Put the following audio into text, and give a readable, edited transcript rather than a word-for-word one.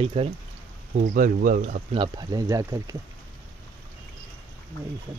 करें, ऊपर हुआ अपना फलें जा करके। यही सब।